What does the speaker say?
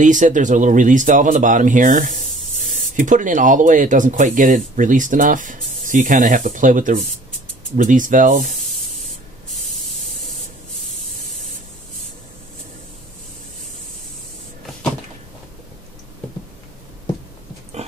Release it. There's a little release valve on the bottom here. If you put it in all the way, it doesn't quite get it released enough, so you kind of have to play with the release valve.